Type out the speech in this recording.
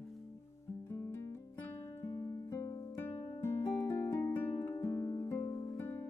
(no speech)